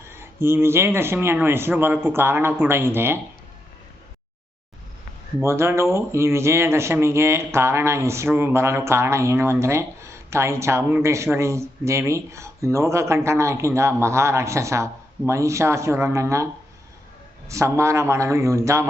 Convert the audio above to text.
ಈ ವಿಜಯದಶಮಿ ಅನ್ನೋ ಹೆಸರು ಬರೋಕ್ಕೂ ಕಾರಣ ಕೂಡ ಇದೆ. ಮೊದಲು ಈ ವಿಜಯದಶಮಿಗೆ ಕಾರಣ, ಹೆಸರು ಬರಲು ಕಾರಣ ಏನು ಅಂದರೆ, ತಾಯಿ ಚಾಮುಂಡೇಶ್ವರಿ ದೇವಿ ಲೋಕಕಂಠನಾಗಿದ್ದ ಮಹಾರಾಕ್ಷಸ ಮಹಿಷಾಸುರನನ್ನು ಸಂಹಾರ ಮಾಡಲು ಯುದ್ಧ.